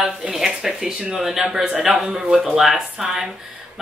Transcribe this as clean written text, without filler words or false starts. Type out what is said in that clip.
Any expectations on the numbers. I don't remember what the last time